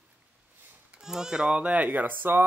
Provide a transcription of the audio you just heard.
Look at all that. You got a saw.